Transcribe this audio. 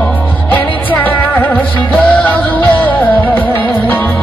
Anytime she goes away.